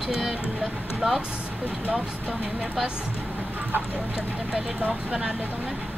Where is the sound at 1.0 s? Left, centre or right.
Centre.